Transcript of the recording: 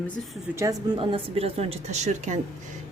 Süzeceğiz. Bunun anası biraz önce taşırken.